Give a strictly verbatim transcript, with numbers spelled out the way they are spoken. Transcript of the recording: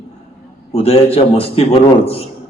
उदयाच्या मस्तीबरोबरच.